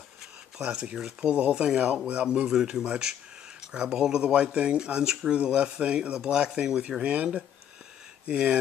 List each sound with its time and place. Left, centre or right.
0.6 s speech: centre
8.3 s speech: right